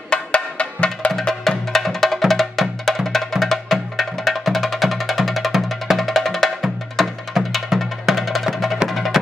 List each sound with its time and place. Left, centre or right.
0.1 s music: centre